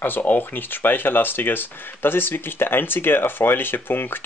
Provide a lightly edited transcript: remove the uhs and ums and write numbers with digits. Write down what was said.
Also auch nichts Speicherlastiges. Das ist wirklich der einzige erfreuliche Punkt.